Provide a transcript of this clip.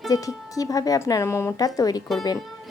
যে ঠিক কীভাবে আপনারা মোমোটা তৈরি করবেন।